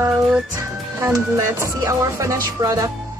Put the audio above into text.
And let's see our finished product.